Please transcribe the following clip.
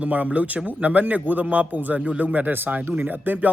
သမားတော့မလုပ်ချင်ဘူး။နံပါတ်1ဂိုးသမားပုံစံမျိုးလုပ်မဲ့တဲ့ဆိုင်သူ့အနေနဲ့အသင်းပြောင်း။